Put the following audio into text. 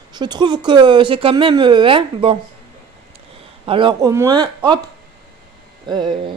Je trouve que c'est quand même, hein, bon. Alors au moins, hop.